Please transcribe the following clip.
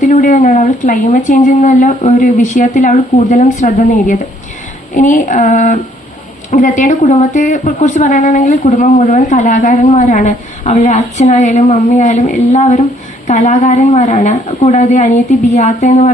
ത്തിലൂടെ തന്നെയാണ് അവൾ climate change എന്നുള്ള ഒരു വിഷയത്തിൽ അവൾ കൂടുതലും ശ്രദ്ധ നേടിയത്. ഇനി ഗ്രേറ്റയുടെ കുടുംബത്തെ കുറിച്ച് പറയാനാണെങ്കിൽ കുടുംബം മുഴുവൻ കലാകാരന്മാരാണ്. അവളുടെ അച്ഛനായാലും അമ്മയായാലും എല്ലാവരും കലാകാരന്മാരാണ്. കൂടാതെ അനിയത്തി ബിയാത്ത എന്ന്